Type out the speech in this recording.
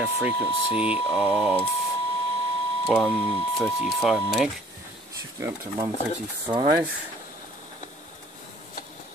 A frequency of 135 meg. Shift it up to 135.